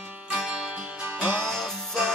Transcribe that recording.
Og for